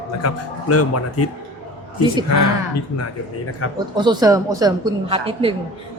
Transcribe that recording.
นะครับ เริ่มวันอาทิตย์ที่ 15 มิถุนายนนี้นะครับ โอเสริมคุณพัฒนิดนึง